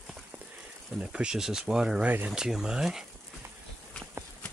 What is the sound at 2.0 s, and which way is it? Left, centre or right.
Speech, right.